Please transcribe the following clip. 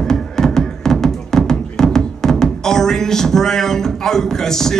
Orange, brown, ochre,